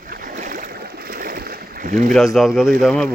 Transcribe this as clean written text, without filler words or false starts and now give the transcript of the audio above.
Dün biraz dalgalıydı ama.